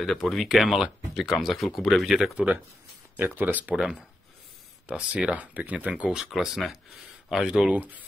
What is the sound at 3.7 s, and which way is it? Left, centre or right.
Speech, centre.